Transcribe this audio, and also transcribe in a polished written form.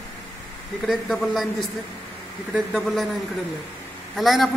इकडे एक double line दिसते, इकडे एक डबल लाईन आणि इकडे लाईन. ह्या लाईन आपण.